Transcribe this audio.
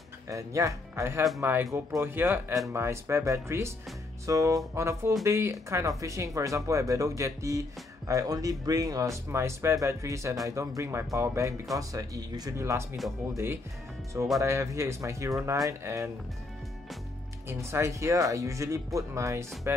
And yeah, I have my GoPro here and my spare batteries. So on a full day kind of fishing, for example at Bedok Jetty, I only bring my spare batteries and I don't bring my power bank because it usually lasts me the whole day. So what I have here is my Hero 9, and inside here I usually put my spare